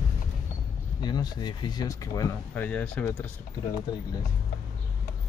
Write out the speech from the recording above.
Y unos edificios que, bueno, para allá se ve otra estructura de otra iglesia.